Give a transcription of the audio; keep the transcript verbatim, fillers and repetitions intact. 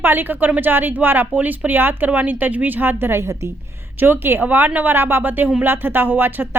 પાલિકા કર્મચારી દ્વારા પોલીસ ફરિયાદ કરવાની તજવીજ હાથ ધરાઈ હતી. જો કે અવારનવાર આ બાબતે હુમલા થતા હોવા છતાં.